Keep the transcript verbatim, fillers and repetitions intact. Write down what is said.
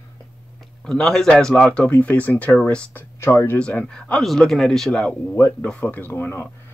So now his ass locked up. He facing terrorist charges, and I'm just looking at this shit like, what the fuck is going on?